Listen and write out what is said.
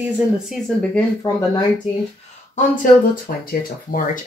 The season begins from the 19th until the 20th of March.